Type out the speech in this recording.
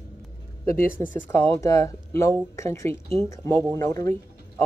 The business is called Lowcountry Inc. Mobile Notary.